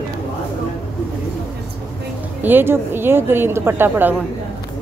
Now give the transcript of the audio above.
ये जो ये ग्रीन दुपट्टा पड़ा हुआ है।